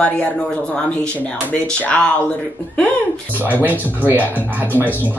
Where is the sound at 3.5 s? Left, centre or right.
Right.